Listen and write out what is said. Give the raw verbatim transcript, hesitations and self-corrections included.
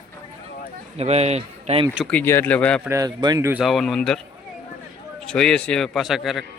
ને ભાઈ, ટાઈમ ચૂકી ગયા એટલે ભાઈ આપણે આજ બંધ રહ્યું જવાનું અંદર. જોઈએ છીએ હવે પાછા ક્યારેક.